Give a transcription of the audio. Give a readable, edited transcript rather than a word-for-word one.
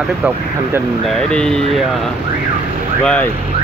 Tiếp tục hành trình để đi về.